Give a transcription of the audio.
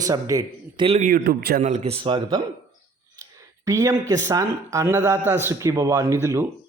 Update Telugu YouTube ఛానల్కి స్వాగతం. PM Kisan Annadata Sukhibhava నిధులు.